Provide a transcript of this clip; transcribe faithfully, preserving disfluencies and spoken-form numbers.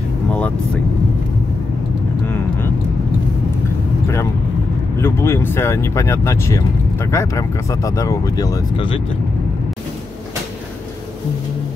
Молодцы. Угу. Прям любуемся непонятно чем. Такая прям красота дорогу делает, скажите.